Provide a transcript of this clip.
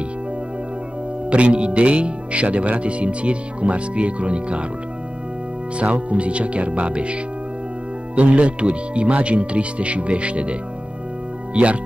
Prin idei și adevărate simțiri, cum ar scrie cronicarul, sau, cum zicea chiar Babeș, înlături imagini triste și veștede, iar